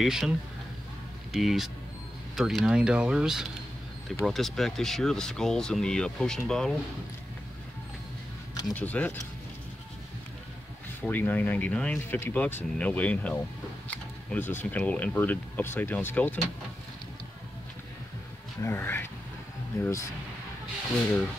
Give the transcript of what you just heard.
He's $39. They brought this back this year, the skulls in the potion bottle. How much is that? $49.99, 50 bucks, and no way in hell. What is this, some kind of little inverted upside down skeleton? All right, there's glitter.